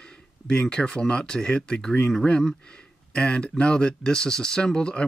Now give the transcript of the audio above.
being careful not to hit the green rim. And now that this is assembled, I